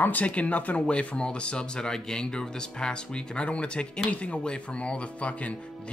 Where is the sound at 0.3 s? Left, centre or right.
Left.